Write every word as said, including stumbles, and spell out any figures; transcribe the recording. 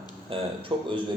e, çok özverili.